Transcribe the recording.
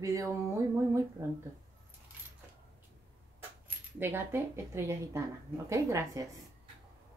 Video muy, muy, muy pronto. De Gate Estrella Gitana. Ok, gracias.